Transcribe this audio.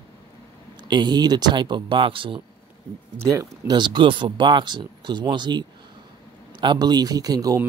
And he the type of boxer that's good for boxing. Because I believe he can go.